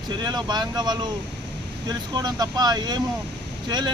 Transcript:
చర్యలో భాగంగా వాళ్ళు తెలుసుకోవడం తప్ప ఏమో చేయలేని.